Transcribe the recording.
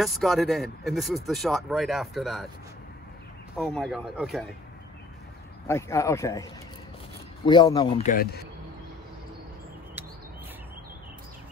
Just got it in, and this was the shot right after that. Oh my God, okay. Okay. We all know I'm good.